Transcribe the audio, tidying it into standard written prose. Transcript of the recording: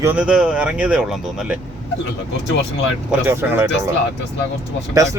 ഇത് ഇറങ്ങിയതേ ഉള്ളെന്ന് തോന്നുന്നു അല്ലേ? അല്ലല്ല, കുറച്ച് വർഷങ്ങളായിട്ട്. കുറച്ച് വർഷങ്ങളായിട്ടുള്ള. ടെസ്ല കുറച്ച് വർഷങ്ങളായിട്ട്.